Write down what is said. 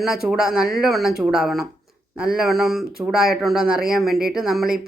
എണ്ണ നല്ലവണ്ണം ചൂടാവണം. നല്ലവണ്ണം ചൂടായിട്ടുണ്ടോയെന്ന് അറിയാൻ വേണ്ടിയിട്ട് നമ്മൾ ഈ